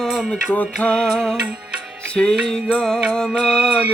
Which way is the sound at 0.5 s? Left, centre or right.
Left.